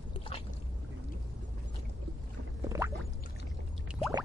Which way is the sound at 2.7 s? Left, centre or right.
Centre.